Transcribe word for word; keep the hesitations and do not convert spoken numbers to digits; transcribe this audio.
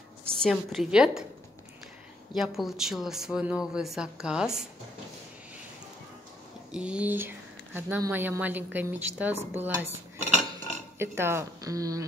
Всем привет! Я получила свой новый заказ. И одна моя маленькая мечта сбылась. Это